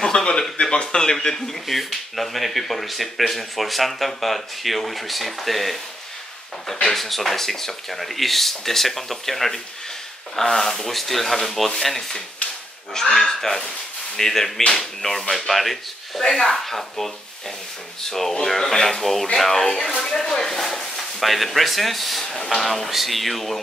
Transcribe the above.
I'm gonna pick the box and leave the thing here. Not many people receive presents for Santa, but here we receive the presents on the 6th of January. It's the 2nd of January and we still haven't bought anything, which means that neither me nor my parents have bought anything. So we are gonna go now buy the presents and we'll see you when